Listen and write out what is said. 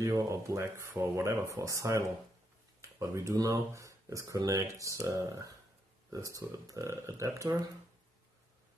Or black for whatever, for a silo. What we do now is connect this to the adapter.